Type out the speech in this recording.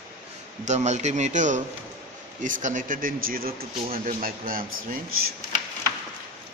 The multimeter is connected in 0 to 200 microamps range.